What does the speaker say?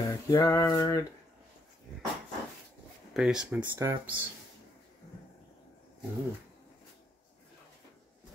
Backyard. Basement steps. Ooh.